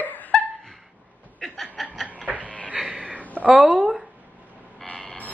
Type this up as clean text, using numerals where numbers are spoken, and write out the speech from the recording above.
Oh.